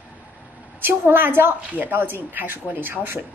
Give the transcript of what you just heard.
青红辣椒也倒进开水锅里焯水。